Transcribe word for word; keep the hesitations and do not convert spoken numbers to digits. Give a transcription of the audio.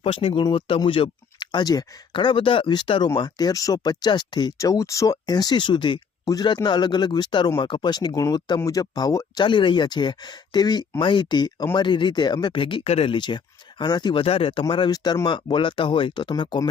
કપાસની ગુણવત્તા મુજબ આજે ઘણા બધા વિસ્તારોમાં તેરસો પચાસથી ચૌદસો એંસી સુધી ગુજરાતના અલગ અલગ વિસ્તારોમાં કપાસની ગુણવત્તા મુજબ ભાવો ચાલી રહ્યા છે તેવી માહિતી અમારી રીતે અમે ભેગી કરેલી છે. આનાથી વધારે તમારા વિસ્તારમાં બોલાતા હોય તો તમે કોમેન્ટ.